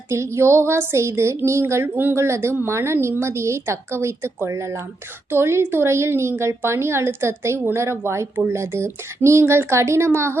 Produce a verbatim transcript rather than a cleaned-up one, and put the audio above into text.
யோகா செய்து நீங்கள் உங்களது மன நிம்மதியை தக்க வைத்து கொள்ளலாம். தொழில் துறையில் நீங்கள் பணி அழுத்தத்தை உணர வாய்ப்புள்ளது. நீங்கள் கடினமாக.